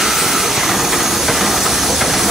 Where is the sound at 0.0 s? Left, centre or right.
Centre.